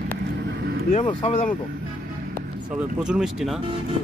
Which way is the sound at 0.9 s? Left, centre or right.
Left.